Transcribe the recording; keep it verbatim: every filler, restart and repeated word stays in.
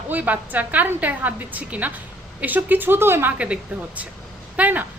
ওই বাচ্চা কারেন্টে হাত দিচ্ছে কিনা, এসব কিছু তো ওই মাকে দেখতে হচ্ছে, তাই না?